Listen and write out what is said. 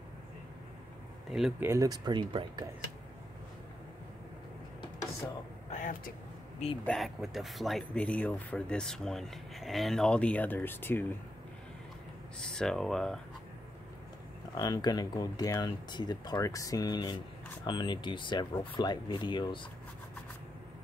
It looks pretty bright, guys. So I have to be back with the flight video for this one and all the others too. So I'm gonna go down to the park soon and I'm gonna do several flight videos.